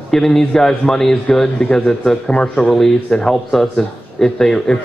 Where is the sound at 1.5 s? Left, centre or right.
Left.